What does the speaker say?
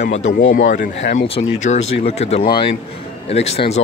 I'm at the Walmart in Hamilton, New Jersey. Look at the line. It extends